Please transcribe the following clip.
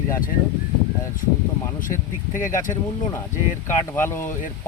গাছেরও শুধু তো মানুষের দিক থেকে গাছের মূল্য না, যে এর কাঠ ভালো, এর।